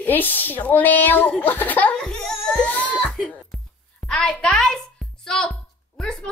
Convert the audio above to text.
Alright, guys, so we're supposed